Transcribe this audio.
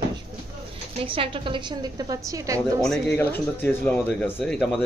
আসবে। নেক্সট একটা কালেকশন দেখতে পাচ্ছি, এটা একদম অনেকে এই কালেকশনটা চেয়েছিল আমাদের কাছে, এটা আমাদের।